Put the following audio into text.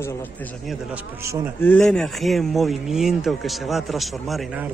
La artesanía de las personas, la energía en movimiento que se va a transformar en arte.